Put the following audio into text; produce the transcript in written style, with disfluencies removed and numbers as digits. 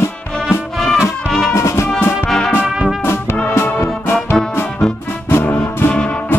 (no speech)